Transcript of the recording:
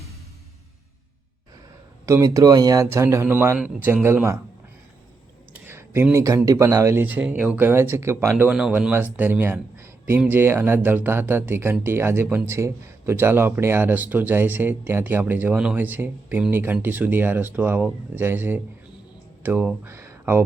તો મિત્રો, અહીંયા ઝંડ હનુમાન જંગલમાં ભીમની ઘંટી પણ આવેલી છે. એવું કહેવાય છે કે પાંડવોના વનવાસ દરમિયાન ભીમ જે અનાજ દળતા હતા તે ઘંટી આજે પણ છે. તો ચાલો આપણે આ રસ્તો જાય છે ત્યાંથી આપણે જવાનું હોય છે. ભીમની ઘંટી સુધી આ રસ્તો આવો જાય છે. તો આવો.